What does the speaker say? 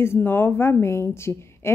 Novamente. É